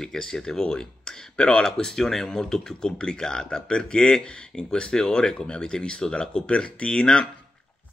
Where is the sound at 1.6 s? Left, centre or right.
Centre.